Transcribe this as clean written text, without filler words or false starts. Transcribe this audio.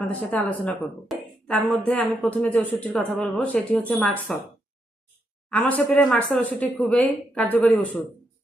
আপনাদের সাথে আলোচনা করব। তার মধ্যে আমি প্রথমে যে ওষুধটির কথা বলবো সেটি হচ্ছে মার্কসল। আমাশা পীড়ায় মার্কসল ওষুধটি খুবই কার্যকরী ওষুধ।